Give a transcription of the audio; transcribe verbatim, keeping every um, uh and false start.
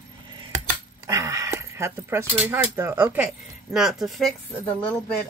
Ah, have to press really hard though. Okay, now to fix the little bit